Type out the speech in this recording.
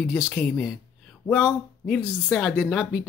Just came in. Well, needless to say, I did not beat